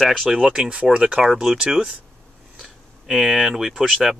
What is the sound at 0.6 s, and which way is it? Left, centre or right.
Speech, right.